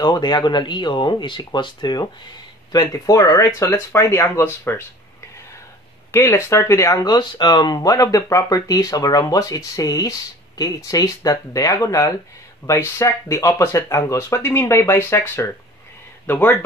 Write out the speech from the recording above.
Diagonal EO is equals to 24. Alright, so let's find the angles first. Okay, let's start with the angles. One of the properties of a rhombus, it says that diagonal bisect the opposite angles. What do you mean by bisect, sir? The word